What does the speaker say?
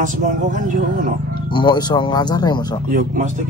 Semongko kan yo ngono. Mau iso nglancarne mosok? Ya mesti.